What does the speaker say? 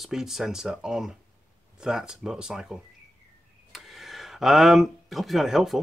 Speed sensor on that motorcycle. I hope you found it helpful.